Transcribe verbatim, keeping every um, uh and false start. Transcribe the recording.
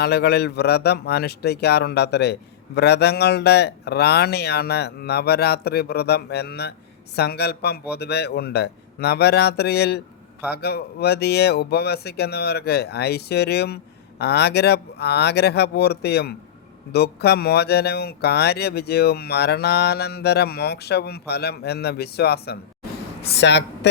നാളുകളിൽ വ്രതം അനുഷ്ഠിക്കാറുണ്ടത്രേ. വ്രതങ്ങളുടെ റാണിയാണ് നവരാത്രി വ്രതം എന്ന് സങ്കല്പം പൊതുവെ ഉണ്ട്. നവരാത്രിയിൽ ഭഗവതിയെ ഉപവസിക്കുന്നവർക്ക് ഐശ്വര്യവും ആഗ്രഹ ആഗ്രഹപൂർത്തിയും ദുഃഖമോചനവും കാര്യവിജയവും മരണാനന്തര മോക്ഷവും ഫലം എന്ന് വിശ്വാസം. ശക്ത.